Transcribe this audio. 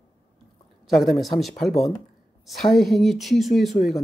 자, 그 다음에 38번. 사해행위 취소의 소요가.